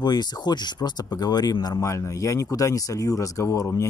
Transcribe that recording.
Если хочешь, просто поговорим нормально. Я никуда не солью разговор, у меня